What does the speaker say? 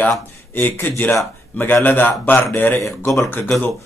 Ah ee ka jira magaalada Baardheere ee gobolka Gedo.